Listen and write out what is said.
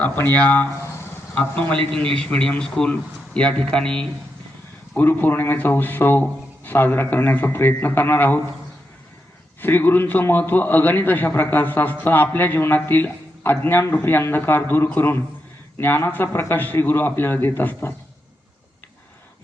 आपण या आत्ममलिक English medium school या ठिकाणी गुरुपौर्णिमेचा उत्सव साजरा करण्याचा प्रयत्न करणार आहोत. श्री गुरूंचं महत्त्व अगणित अशा प्रकारचं असतं. आपल्या जीवनातील अज्ञानरूपी अंधकार दूर करून ज्ञानाचा प्रकाश श्री गुरु आपल्याला देत असतात.